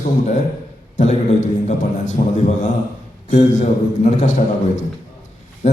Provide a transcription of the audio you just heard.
ತಲೆ ಕೆಟ್ಟೋಯ್ತು, ಹೆಂಗಪ್ಪ ಡ್ಯಾನ್ಸ್ ಮಾಡೋದು ಇವಾಗ? ನಡ್ಕ ಸ್ಟಾರ್ಟ್ ಆಗೋಯ್ತು.